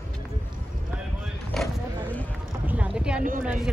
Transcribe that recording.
අපිට ළඟට යන්න පුළුවන්.